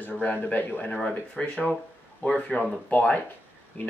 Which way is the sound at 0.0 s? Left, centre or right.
Left.